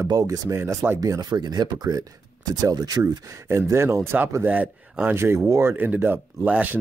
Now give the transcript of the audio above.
Bogus, man. That's like being a friggin' hypocrite, to tell the truth. And then on top of that, Andre Ward ended up lashing